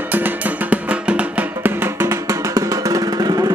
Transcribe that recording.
(no speech)